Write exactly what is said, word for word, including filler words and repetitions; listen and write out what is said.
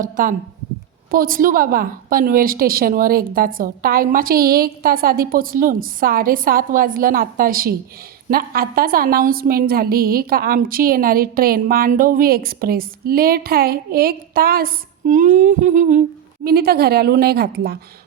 करतान. पोचलू बाबा पनवेल स्टेशनवर एकदाचं. टायमाचे एक तास आधी पोचलून. साडेसात वाजलं आताशी ना. आताच अनाऊन्समेंट झाली का आमची येणारी train Mandovi express late आहे एक तास. मी तर घड्याळू नाही घातला.